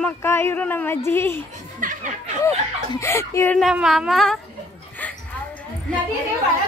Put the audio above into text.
ಅಕ್ಕ, ಇವರು ನಮ್ಮ ಅಜ್ಜಿ, ಇವ್ರು ನಮ್ಮ ಮಾಮ.